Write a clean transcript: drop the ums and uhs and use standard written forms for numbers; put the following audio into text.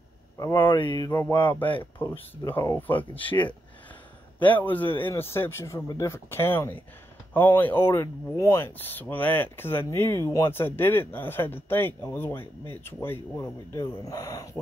I've already, a while back, posted the whole fucking shit. That was an interception from a different county. I only ordered once with that because I knew once I did it, and I had to think. I was like, Mitch, wait, what are we doing?